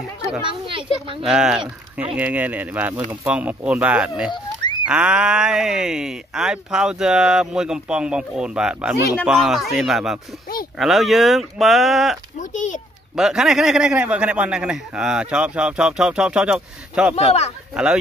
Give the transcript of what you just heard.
ឈប់ម៉ងថ្ងៃឈប់ម៉ង បាទងាងានេះបាទមួយកំប៉ុងបងប្អូនបាទនេះ Eye powder មួយកំប៉ុងបងប្អូនបាទបាទមួយកំប៉ុងស៊ីនបាទបាទឥឡូវយើងបើ មួយទៀត បើខាងនេះខាងនេះខាងនេះខាងនេះបើខាងនេះបងខាងនេះអាឈប់ឈប់ឈប់ឈប់ឈប់ឈប់ឈប់ឈប់ឈប់ឥឡូវ។